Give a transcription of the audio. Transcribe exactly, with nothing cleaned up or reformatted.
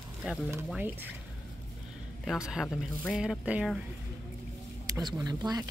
They have them in white. They also have them in red up there. There's one in black.